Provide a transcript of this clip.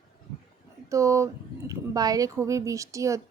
তো বাইরে খুবই বৃষ্টি।